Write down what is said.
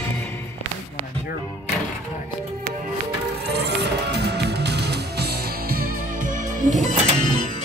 I hate when I jerk back stuff.